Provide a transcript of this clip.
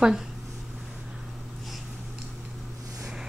One.